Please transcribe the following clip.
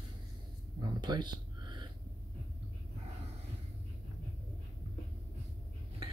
Around the place.